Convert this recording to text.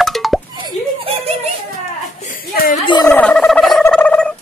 எடுத்தியா?